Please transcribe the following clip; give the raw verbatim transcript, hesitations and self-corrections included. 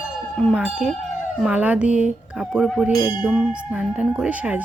মাকে মালা দিয়ে কাপড় পরিয়ে একদম স্নান টান করে সাজিয়ে।